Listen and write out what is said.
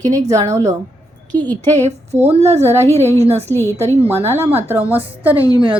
आणखीन एक जाणवलं की इथे फोनला जराही रेंज नसली तरी मनाला मात्र मस्त रेंज मिळत.